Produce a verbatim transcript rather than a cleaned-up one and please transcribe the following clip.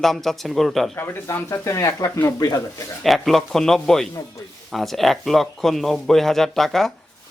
দাম চাচ্ছেন গরুটার? গাভীটির দাম চাচ্ছি আমি এক লাখ নব্বই হাজার টাকা। এক লক্ষ নব্বই। নব্বই। আচ্ছা, এক লক্ষ নব্বই হাজার টাকা।